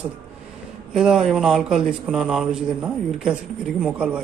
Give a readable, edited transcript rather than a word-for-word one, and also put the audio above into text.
లేదా ఏమైనా ఆల్కహాల్ తీసుకున్నా, నాన్ వెజ్ తిన్నా యూరిక్ యాసిడ్ పెరిగి మోకాలు.